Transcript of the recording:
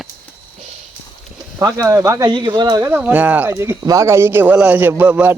બાકા બાકા જી બોલાવે કે? હા, બાકાજી કે બોલાવે છે.